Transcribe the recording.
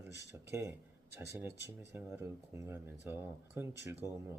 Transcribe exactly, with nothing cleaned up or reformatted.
시작해 자신의 취미생활을 공유하면서 큰 즐거움을.